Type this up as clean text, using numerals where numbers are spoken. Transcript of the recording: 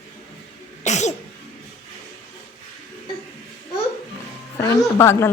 Front ಬಾಗ್ಲಲ್ಲಿ.